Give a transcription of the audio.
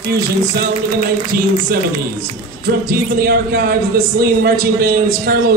Fusion sound of the 1970s. From deep in the archives of the Saline Marching Band's Carlo